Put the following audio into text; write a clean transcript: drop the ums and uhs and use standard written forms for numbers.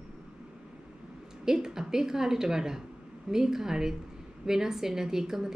ඒත් අපේ කාලෙට වඩා මේ කාලෙත් වෙනස් වෙන්නේ නැති එකම.